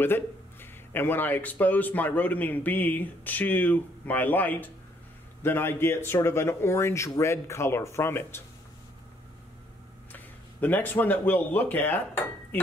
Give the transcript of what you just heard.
With it. And when I expose my rhodamine B to my light, then I get sort of an orange-red color from it. The next one that we'll look at